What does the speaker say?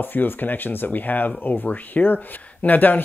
A few of connections that we have over here. Now down